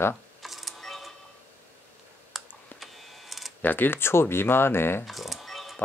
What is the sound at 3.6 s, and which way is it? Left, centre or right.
Speech, left.